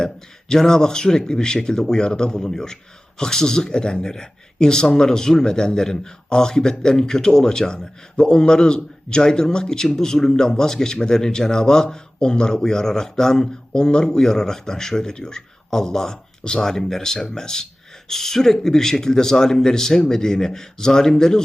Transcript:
Cenab-ı Hak sürekli bir şekilde uyarıda bulunuyor. Haksızlık edenlere, insanlara zulmedenlerin akıbetlerinin kötü olacağını ve onları caydırmak için bu zulümden vazgeçmelerini Cenab-ı Hak onları uyararaktan şöyle diyor. Allah zalimleri sevmez. Sürekli bir şekilde zalimleri sevmediğini, zalimlerin